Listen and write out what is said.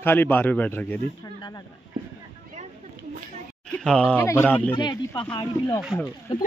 खाली बाहर में बैठ रखे थी। ठंडा लग रहा है। हाँ बारात ले रहे। पहाड़ी।